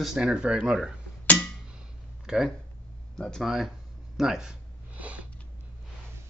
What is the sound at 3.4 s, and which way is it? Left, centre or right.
Speech, centre.